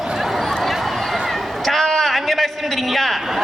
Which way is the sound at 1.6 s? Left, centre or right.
Centre.